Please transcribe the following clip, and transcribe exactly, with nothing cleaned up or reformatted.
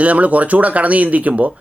ഇതിൽ നമ്മൾ കുറച്ചുകൂടെ കടന്ന് ചിന്തിക്കുമ്പോൾ.